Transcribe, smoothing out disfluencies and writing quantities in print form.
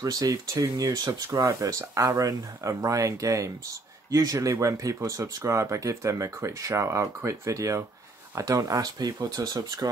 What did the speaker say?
Received two new subscribers, Aaron and Ryan Games. Usually when people subscribe, I give them a quick shout out, quick video. I don't ask people to subscribe.